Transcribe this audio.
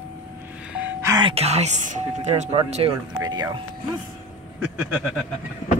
Alright guys, there's part 2 of the video.